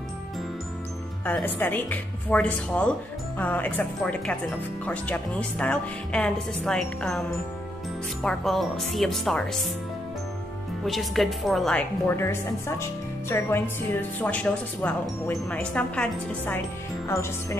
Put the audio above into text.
aesthetic for this haul, except for the cats and of course Japanese style. And this is like sparkle sea of stars, which is good for like borders and such. So we're going to swatch those as well with my stamp pad to the side. I'll just finish.